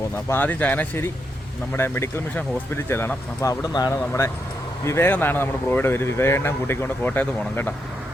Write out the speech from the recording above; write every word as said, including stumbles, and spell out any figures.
പോകുന്നത്. അപ്പോൾ ആദ്യം ചങ്ങനാശ്ശേരി നമ്മുടെ മെഡിക്കൽ മിഷൻ ഹോസ്പിറ്റലിൽ ചെല്ലണം. അപ്പോൾ അവിടെ നിന്നാണ് നമ്മുടെ വിവേകം എന്നാണ് നമ്മുടെ ബ്രോയുടെ പേര്. വിവേകണ്ണൻ കൂട്ടിക്കൊണ്ട് കോട്ടയത്ത് പോകണം കേട്ടോ.